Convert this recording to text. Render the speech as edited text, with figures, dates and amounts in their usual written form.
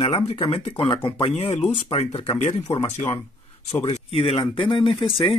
Inalámbricamente con la compañía de luz para intercambiar información sobre y de la antena NFC.